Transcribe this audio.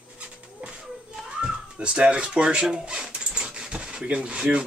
The statics portion we can do